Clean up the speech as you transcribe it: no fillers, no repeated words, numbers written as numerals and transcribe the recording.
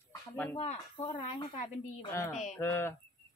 เขาเรียกว่าเคราะห์ร้ายให้กลายเป็นดีบ่นะแต่ คือ